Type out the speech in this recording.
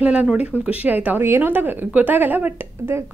ನೋಡಿ ಫುಲ್ ಖುಷಿ ಆಯಿತು. ಅವ್ರಿಗೆ ಏನು ಅಂತ ಗೊತ್ತಾಗಲ್ಲ, ಬಟ್.